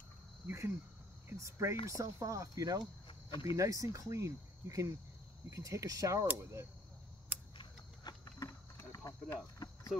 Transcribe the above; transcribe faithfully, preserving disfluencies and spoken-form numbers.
You can, you can spray yourself off, you know, and be nice and clean. You can, you can take a shower with it. Gotta pump it up. So.